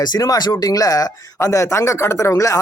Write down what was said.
Cinema ஷூட்டிங்கில் அந்த தங்க கடத்துறவங்கள.